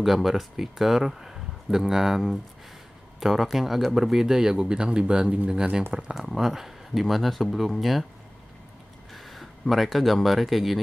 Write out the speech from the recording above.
Gambar stiker dengan corak yang agak berbeda ya, gue bilang dibanding dengan yang pertama, dimana sebelumnya mereka gambarnya kayak gini.